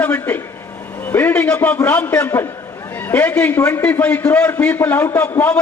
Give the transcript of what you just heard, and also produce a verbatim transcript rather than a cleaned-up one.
Seventy. Building up of Ram Temple, taking twenty-five crore people out of poverty.